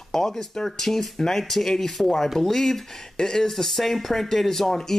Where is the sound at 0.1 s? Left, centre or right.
Centre.